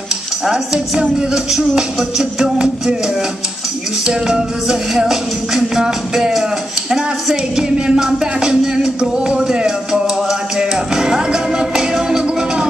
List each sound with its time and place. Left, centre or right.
1.3 s music: centre
4.0 s music: centre